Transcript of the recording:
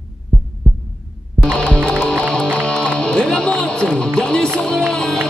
Et la motte, dernier son de la